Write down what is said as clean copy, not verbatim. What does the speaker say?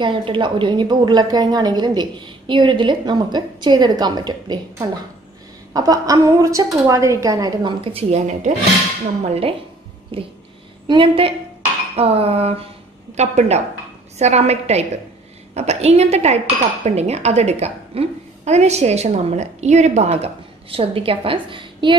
ആയിട്ടുള്ള ഒരു ഇനിയിപ്പോൾ ഉരുളക്കിഴങ്ങാണെങ്കിലും ദേ ഈ ഒരു ഇതിൽ നമുക്ക് ചെയ്തെടുക്കാൻ പറ്റും. ദേ കണ്ടോ. അപ്പോൾ ആ മൂർച്ച പോവാതിരിക്കാനായിട്ട് നമുക്ക് ചെയ്യാനായിട്ട് നമ്മളുടെ ദേ ഇങ്ങനത്തെ കപ്പുണ്ടാവും, സെറാമിക് ടൈപ്പ്. അപ്പം ഇങ്ങനത്തെ ടൈപ്പ് കപ്പുണ്ടെങ്കിൽ അതെടുക്കാം. അതിനുശേഷം നമ്മൾ ഈ ഒരു ഭാഗം ശ്രദ്ധിക്കുക ഫ്രണ്ട്സ്. ഈ